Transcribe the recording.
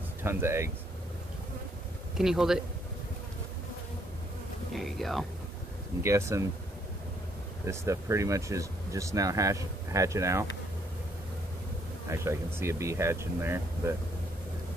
Tons of eggs. Can you hold it? There you go. I'm guessing this stuff pretty much is just now hatching out. Actually, I can see a bee hatching there, but.